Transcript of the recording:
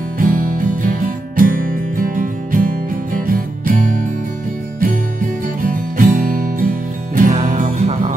Now how